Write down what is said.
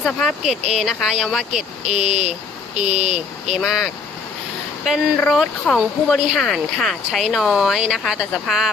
สภาพเกรด A นะคะย้ำว่าเกรด A A A มาก เป็นรถของผู้บริหารค่ะ ใช้น้อยนะคะ แต่สภาพ